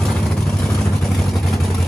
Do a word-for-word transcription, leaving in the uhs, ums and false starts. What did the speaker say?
(no speech)